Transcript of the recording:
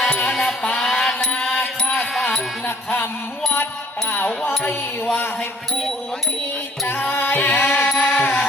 นะปานาคาสัตว์นะคำวัดกล่าวไว้ว่าให้ผู้มีใจ